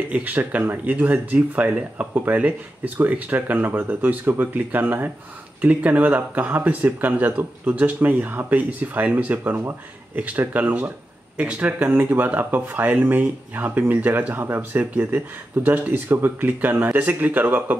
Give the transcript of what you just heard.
Extract करना है। ये जो है जिप फाइल है, आपको पहले इसको एक्सट्रैक्ट करना पड़ता है। तो इसके ऊपर क्लिक करना है। क्लिक करने के बाद आप कहाँ पे सेव करना चाहते हो, तो जस्ट मैं यहाँ पे इसी फाइल में सेव करूँगा, एक्सट्रैक्ट कर लूँगा। एक्सट्रैक्ट करने के बाद आपका फाइल में ही यहाँ पे मिल जाएगा जहाँ पे आप सेव किए थे। तो जस्ट इसके ऊपर क्लिक करना है। जैसे क्लिक करोगे आपका